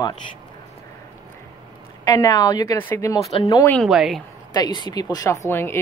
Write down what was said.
Much. And now you're going to say the most annoying way that you see people shuffling.